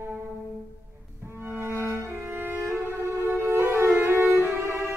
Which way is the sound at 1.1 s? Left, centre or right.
Right.